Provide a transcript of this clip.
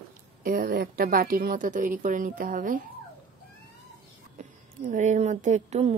এভাবে একটা বাটির মতো তৈরি করে নিতে হবে। এবার এর মধ্যে একটু